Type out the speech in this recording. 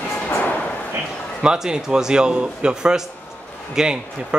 Martin, it was your first game, your first.